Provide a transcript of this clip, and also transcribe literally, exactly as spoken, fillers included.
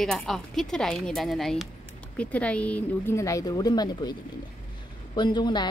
얘가 어, 피트라인이라는 아이. 피트라인 여기 있는 아이들 오랜만에 보여드리네. 원종.